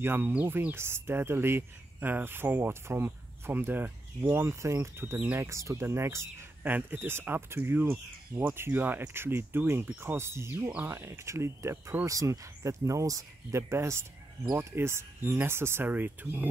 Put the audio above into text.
You are moving steadily forward from the one thing to the next, to the next, and it is up to you what you are actually doing, because you are actually the person that knows the best what is necessary to